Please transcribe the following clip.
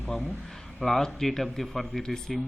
Form, last date of the for the receiving.